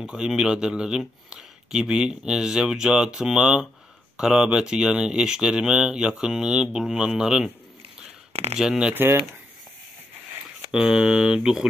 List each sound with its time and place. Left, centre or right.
0.0 s speech: centre
8.5 s speech: centre
8.9 s speech: right
10.7 s speech: centre